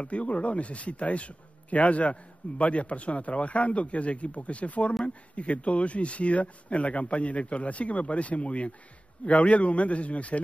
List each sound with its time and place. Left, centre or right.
0.0 s a man's voice: left